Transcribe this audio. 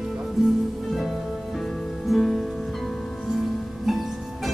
(no speech)